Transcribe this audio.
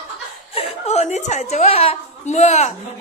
Ô, ninh caic jienv wuov muoz.